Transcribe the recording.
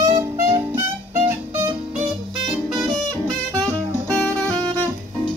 (no speech)